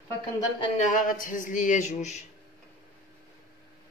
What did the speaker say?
فكنظن انها غتهز ليا جوج.